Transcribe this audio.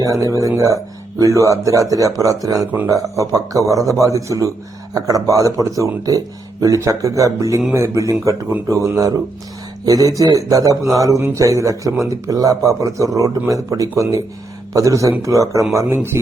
అనే విధంగా వీళ్ళు అర్ధరాత్రి అపరాత్రి అనకుండా ఒక పక్క వరద బాధితులు అక్కడ బాధపడుతూ ఉంటే వీళ్ళు చక్కగా బిల్డింగ్ మీద బిల్డింగ్ కట్టుకుంటూ ఉన్నారు. ఏదైతే దాదాపు 4 నుంచి 5 లక్షల మంది పిల్లా పాపలతో రోడ్డు మీద పడి కొన్ని పదుల సంఖ్యలో అక్కడ మరణించి.